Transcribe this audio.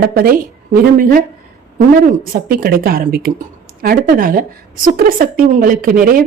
நடப்பதை மிக மிக உணரும் சக்தி கிடைக்க ஆரம்பிக்கும். அடுத்ததாக சுக்கிர சக்தி உங்களுக்கு நிறையவே.